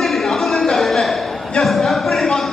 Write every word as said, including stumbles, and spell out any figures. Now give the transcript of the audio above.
അത് നിങ്ങൾക്കറിയാം അല്ലേ? Yes, every month.